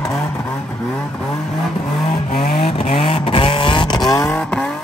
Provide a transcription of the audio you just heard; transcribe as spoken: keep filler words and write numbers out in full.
(no speech)